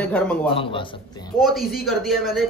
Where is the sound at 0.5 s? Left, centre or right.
Centre.